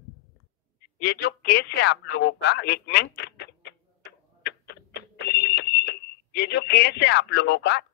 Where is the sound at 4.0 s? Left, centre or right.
Left.